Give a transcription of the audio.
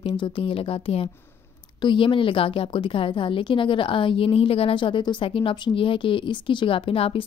Pins होती हैं ये लगाते हैं। तो ये मैंने लगा के आपको दिखाया था। लेकिन अगर ये नहीं लगाना चाहते तो सेकंड ऑप्शन ये है कि इसकी जगह पे ना आप इस